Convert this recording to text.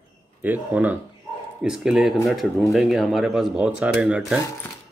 एक होना। इसके लिए एक नट ढूंढेंगे, हमारे पास बहुत सारे नट हैं।